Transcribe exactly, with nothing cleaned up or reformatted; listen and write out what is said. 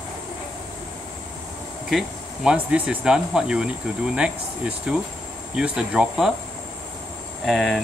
Okay, once this is done, what you will need to do next is to use the dropper and